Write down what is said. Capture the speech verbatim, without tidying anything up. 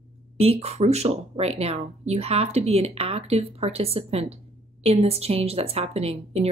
Be crucial right now. You have to be an active participant in this change that's happening in your